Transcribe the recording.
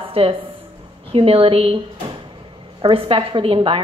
Justice, humility, a respect for the environment.